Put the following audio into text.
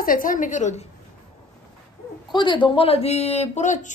ཟེར་ཚ་མི་གི་རོ་དེ། ཁོ་དེ་གདོང་པ་ལ་དེ་པུ་ར།